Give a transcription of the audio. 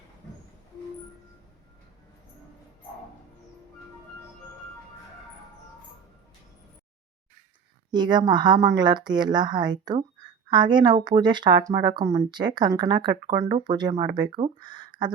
ಈಗ ಮಹಾಮಂಗಳಾರತಿ ಎಲ್ಲ ಆಯಿತು. ಹಾಗೆ ನಾವು ಪೂಜೆ ಸ್ಟಾರ್ಟ್ ಮಾಡೋಕ್ಕೂ ಮುಂಚೆ ಕಂಕಣ ಕಟ್ಕೊಂಡು ಪೂಜೆ ಮಾಡಬೇಕು. ಅದು.